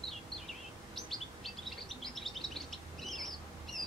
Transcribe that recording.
(no speech)